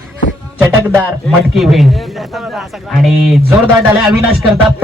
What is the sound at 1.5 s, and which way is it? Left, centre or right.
Speech, centre.